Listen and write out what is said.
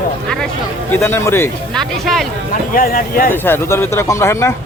250। কি ধানের মুড়ি? নাটিশাইল। রোজার ভিতরে কম রাখেন না?